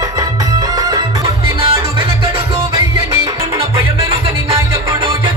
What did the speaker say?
పుట్టినాడు వెనకడుగు వెయ్యని ఉన్న భయమెరుగని నాయకుడు.